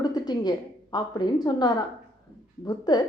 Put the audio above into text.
கொடுத்துட்டீங்க அப்படின்னு சொன்னாராம். புத்தர்.